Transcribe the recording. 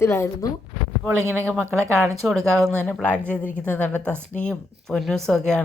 ത്തിലായിരുന്നു. അപ്പോൾ ഇങ്ങനെയൊക്കെ മക്കളെ കാണിച്ചു കൊടുക്കാമെന്ന് തന്നെ പ്ലാൻ ചെയ്തിരിക്കുന്നത് നമ്മുടെ തസ്നിയും പൊന്നൂസും ഒക്കെയാണ്.